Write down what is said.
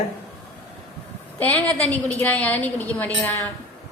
தேங்காய் தண்ணி குடிக்கிறான், இளநீ குடிக்க மாட்டேங்கிறான்.